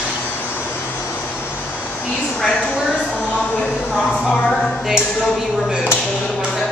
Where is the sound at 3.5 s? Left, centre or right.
Left.